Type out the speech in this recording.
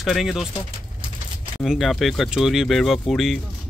करेंगे दोस्तों। हम यहाँ पे कचौरी, बेड़वा पूड़ी।